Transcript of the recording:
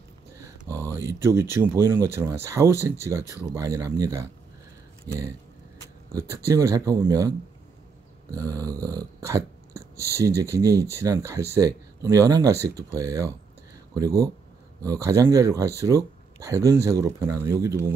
이쪽이 지금 보이는 것처럼 한 4, 5cm가 주로 많이 납니다. 예. 그 특징을 살펴보면 갓이 이제 굉장히 진한 갈색 또는 연한 갈색도 보여요. 그리고 가장자리로 갈수록 밝은 색으로 변하는, 여기도 보면.